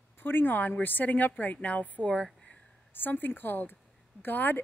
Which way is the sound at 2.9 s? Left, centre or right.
Left.